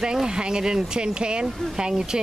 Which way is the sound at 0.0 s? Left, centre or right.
Centre.